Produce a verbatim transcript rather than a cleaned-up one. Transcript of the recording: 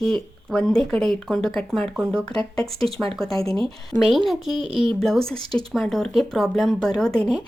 ಒಂದೇ ಕಡೆ ಇಟ್ಕೊಂಡು ಕಟ್ ಮಾಡಿಕೊಂಡು ಕರೆಕ್ಟಾಗಿ ಸ್ಟಿಚ್ ಮಾಡ್ಕೋತಾ ಇದ್ದೀನಿ. ಮೇಯ್ನಾಗಿ ಈ ಬ್ಲೌಸ್ ಸ್ಟಿಚ್ ಮಾಡೋರಿಗೆ ಪ್ರಾಬ್ಲಮ್ ಬರೋದೇನೆ.